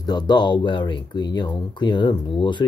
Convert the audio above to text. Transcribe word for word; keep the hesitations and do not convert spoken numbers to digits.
The doll wearing? 그 인형, 그녀는 무엇을